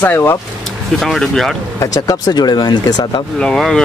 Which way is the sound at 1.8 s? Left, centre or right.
Left.